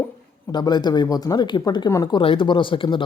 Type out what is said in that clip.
డబ్బులు అయితే వేయబోతున్నారు. ఇక ఇప్పటికీ మనకు రైతు భరోసా కింద.